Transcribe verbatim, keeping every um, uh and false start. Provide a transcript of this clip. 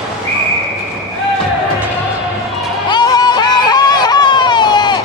Hei, hei, hei, hei, hei!